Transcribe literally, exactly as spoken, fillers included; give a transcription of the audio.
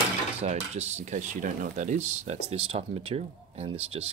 So just in case you don't know what that is, that's this type of material, and this just